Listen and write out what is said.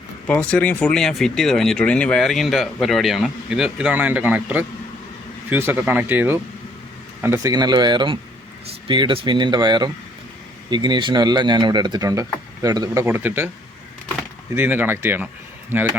Power steering full ഞാൻ fit ചെയ്ത് കഴിഞ്ഞിട്ടുണ്ട്. ഇനി വയറിങ്ങിന്റെ പരിപാടിയാണ്. ഇതാണ് എന്റെ കണക്ടർ. ഫ്യൂസൊക്കെ കണക്ട് ചെയ്തു. എന്റെ സിഗ്നൽ വയറും സ്പീഡ് സ്പിന്നിന്റെ വയറും ഇഗ്നീഷനും എല്ലാം ഞാനിവിടെ എടുത്തിട്ടുണ്ട്. ഇതെടുത്ത് ഇവിടെ കൊടുത്തിട്ട് ഇതിൽ നിന്ന് കണക്ട് ചെയ്യണം. അത്.